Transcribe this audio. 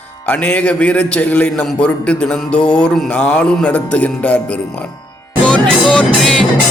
அநேக வீரச் செயல்களை நம் பொருட்டு தினந்தோறும் நாளும் நடத்துகின்றார் பெருமான். போற்றி போற்றி.